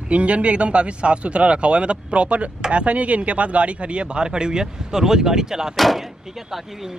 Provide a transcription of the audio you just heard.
Engine भी एकदम काफ़ी साफ़ सुथरा रखा हुआ है, मतलब प्रॉपर ऐसा नहीं है कि इनके पास गाड़ी खड़ी है बाहर खड़ी हुई है, तो रोज़ गाड़ी चलाते ही है, ठीक है, ताकि।